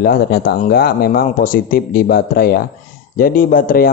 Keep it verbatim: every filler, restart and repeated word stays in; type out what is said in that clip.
Ternyata enggak, memang positif di baterai ya. Jadi baterai yang